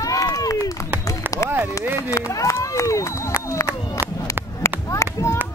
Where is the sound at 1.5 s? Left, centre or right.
Right.